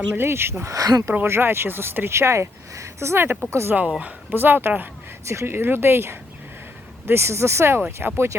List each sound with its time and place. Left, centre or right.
0.1 s speech: right
0.7 s speech: right
1.3 s speech: right
3.8 s speech: centre
5.2 s speech: right